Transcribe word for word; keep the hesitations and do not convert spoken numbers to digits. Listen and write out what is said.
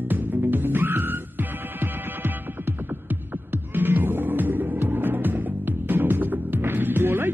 我来。